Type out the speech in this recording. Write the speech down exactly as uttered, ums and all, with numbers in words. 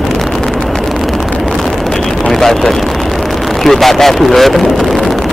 twenty-five seconds. Fuel bypasses are open.